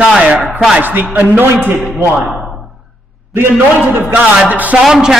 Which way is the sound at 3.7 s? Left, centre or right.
Right.